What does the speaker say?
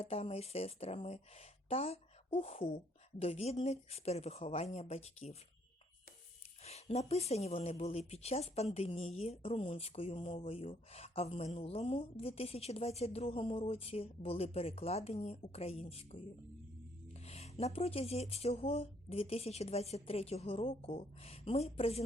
Братами і сестрами та УХУ – довідник з перевиховання батьків. Написані вони були під час пандемії румунською мовою, а в минулому 2022 році були перекладені українською. На протязі всього 2023 року ми презентували.